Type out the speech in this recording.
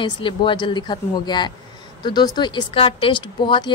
इसलिए बहुत जल्दी ख़त्म हो गया है। तो दोस्तों इसका टेस्ट बहुत ही